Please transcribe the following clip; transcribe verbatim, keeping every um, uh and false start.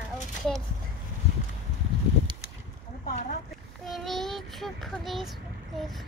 Kids. We need to police. Please.